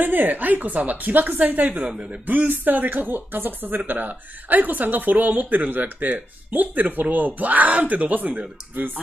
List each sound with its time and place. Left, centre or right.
0.0 s speech: right